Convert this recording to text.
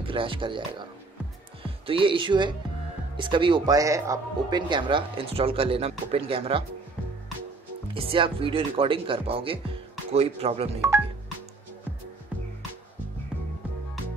Crash कर जाएगा। तो ये इशू है, इसका भी उपाय है, आप open camera install कर लेना। ओपन कैमरा, इससे आप वीडियो रिकॉर्डिंग कर पाओगे, कोई प्रॉब्लम नहीं होगी।